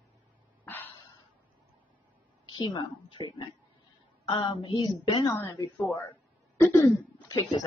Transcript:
Chemo treatment. He's been on it before. Kicked his